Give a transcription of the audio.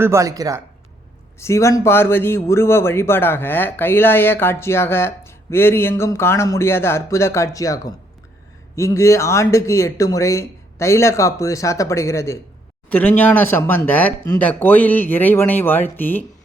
அருள்பாலிக்கிறார். சிவன் பார்வதி உருவ வழிபாடாக கைலாய காட்சியாக வேறு எங்கும் காண முடியாத அற்புத காட்சியாகும். இங்கு ஆண்டுக்கு 8 முறை தைல காப்பு சாத்தப்படுகிறது. திருஞான சம்பந்தர் இந்த கோயில் இறைவனை வாழ்த்தி.